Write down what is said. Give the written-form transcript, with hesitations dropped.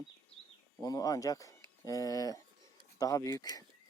Onu ancak daha büyük.